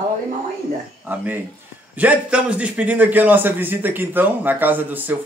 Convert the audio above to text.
Alemão ainda. Amém. Gente, estamos despedindo aqui a nossa visita aqui então, na casa do seu